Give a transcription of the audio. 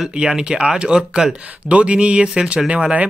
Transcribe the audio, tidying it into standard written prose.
यानी कि आज और कल 2 दिन ही ये सेल चलने वाला है।